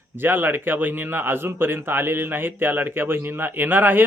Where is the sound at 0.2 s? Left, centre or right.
Right.